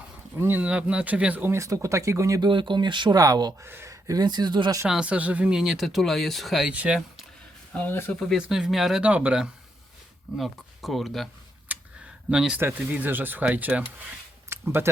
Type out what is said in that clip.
Nie, no, znaczy więc u mnie stuku takiego nie było, tylko u mnie szurało. Więc jest duża szansa, że wymienię te tuleje, słuchajcie. A one są powiedzmy w miarę dobre. No kurde. No niestety widzę, że słuchajcie,